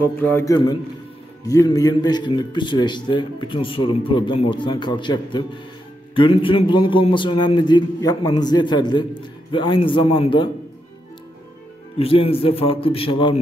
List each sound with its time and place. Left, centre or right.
0.0 s a man's voice: centre
12.0 s a man's voice: left